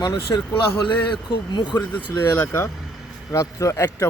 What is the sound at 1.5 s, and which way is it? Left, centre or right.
Speech, left.